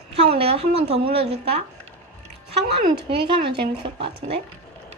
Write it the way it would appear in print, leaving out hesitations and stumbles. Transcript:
상우, 내가 한 번 더 물어줄까? 상어는 저기 가면 재밌을 것 같은데?